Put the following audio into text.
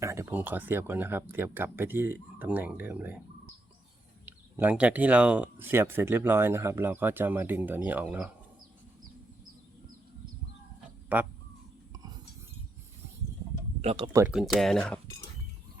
เดี๋ยวผมขอเสียบก่อนนะครับ เสียบกลับไปที่ตำแหน่งเดิมเลย หลังจากที่เราเสียบเสร็จเรียบร้อยนะครับ เราก็จะมาดึงตัวนี้ออกเนาะ ปั๊บ เราก็เปิดกุญแจนะครับ